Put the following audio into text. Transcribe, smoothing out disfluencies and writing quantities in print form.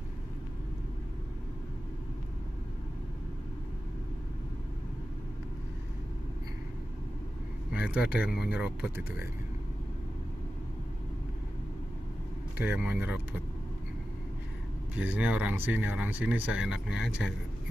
Nah, itu ada yang mau nyerobot itu kayaknya. Ada yang mau nyerobot. Biasanya orang sini seenaknya aja.